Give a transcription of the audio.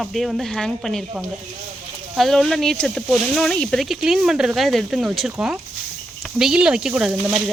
அப்படியே வந்து ஹேங் பண்ணியிருப்பாங்க. அதில் உள்ள நீர் சத்து போதும். இன்னொன்று, இப்போதைக்கு க்ளீன் பண்ணுறதுக்காக இதை எடுத்து இங்கே வச்சுருக்கோம். வெயிலில் வைக்கக்கூடாது இந்த மாதிரி.